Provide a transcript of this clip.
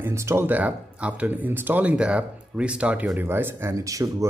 Install the app. After installing the app, restart your device and it should work.